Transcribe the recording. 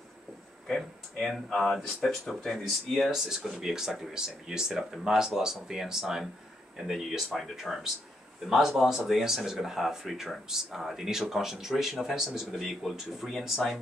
Okay, and the steps to obtain this ES is going to be exactly the same. You set up the mass balance of the enzyme, and then you just find the terms. The mass balance of the enzyme is going to have three terms. The initial concentration of enzyme is going to be equal to free enzyme.